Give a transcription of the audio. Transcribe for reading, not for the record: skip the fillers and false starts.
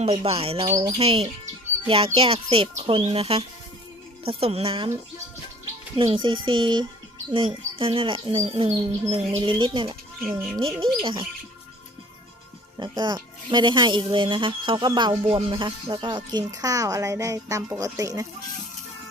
บ่ายๆเราให้ ยาแก้อักเสบคนนะคะ ผสมน้ำ1 ซีซีหนึ่งนั่นแหละ1มิลลิลิตรนี่แหละหนึ่งนิดๆนะคะ แล้วก็ไม่ได้ให้อีกเลยนะคะ เขาก็เบาบวมนะคะ แล้วก็กินข้าวอะไรได้ตามปกตินะ